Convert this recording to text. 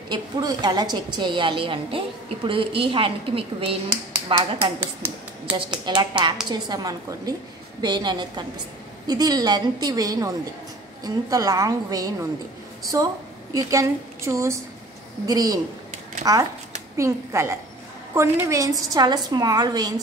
ఎప్పుడు ఎలా చెక్ చేయాలి అంటే, ఇప్పుడు ఈ హ్యాండ్కి మీకు వెయిన్ బాగా కనిపిస్తుంది. జస్ట్ ఎలా ట్యాప్ చేసామనుకోండి, వెయిన్ అనేది కనిపిస్తుంది. ఇది లెంత్ వెయిన్ ఉంది, ఇంత లాంగ్ వెయిన్ ఉంది. So you can choose green or pink colour. కొన్ని వెయిన్స్ చాలా స్మాల్ వెయిన్స్.